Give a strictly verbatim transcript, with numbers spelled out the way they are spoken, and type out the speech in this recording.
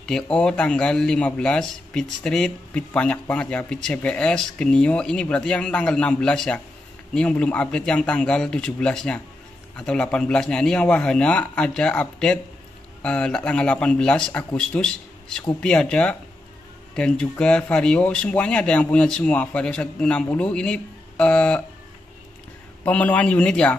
D O tanggal lima belas, Beat Street, Beat banyak banget ya, Beat C B S, Genio, ini berarti yang tanggal enam belas ya. Ini yang belum update yang tanggal tujuh belas nya atau delapan belas nya. Ini yang Wahana ada update eh, tanggal delapan belas Agustus, Scoopy ada, dan juga Vario, semuanya ada yang punya semua. Vario seratus enam puluh ini eh, pemenuhan unit ya.